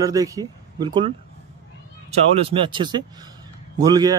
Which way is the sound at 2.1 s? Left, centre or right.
Right.